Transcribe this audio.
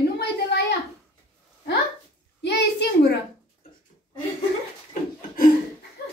Numai de la ea. A? Ea e singură.